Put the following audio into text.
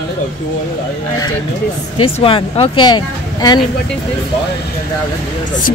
Lấy đồ chua với lại I take this. This one. Okay. And what is this?